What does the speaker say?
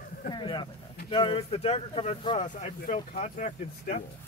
Yeah. No, it was the dagger coming across. I felt contact and stepped.